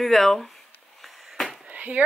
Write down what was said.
Nu wel. Hier.